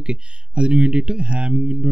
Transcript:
Okay, അതിന് വേണ്ടിയിട്ട് Hamming window.